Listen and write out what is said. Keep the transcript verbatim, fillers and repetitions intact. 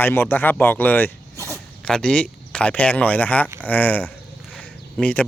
หมดนะครับบอกเลย คันนี้ขายแพงหน่อยนะฮะเออ มีทะ